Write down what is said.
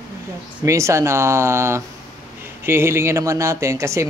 Minsan, hihilingin naman natin kasi.